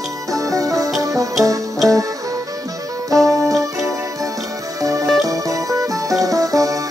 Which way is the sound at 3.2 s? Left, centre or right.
Right.